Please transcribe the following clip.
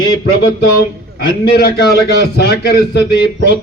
ఈ ప్రభుత్వం అన్ని రకాలుగా సహకరిస్తుంది.